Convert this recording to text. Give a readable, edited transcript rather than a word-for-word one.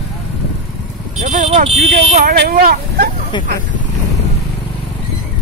Ya, Pak, juga, Pak, Pak.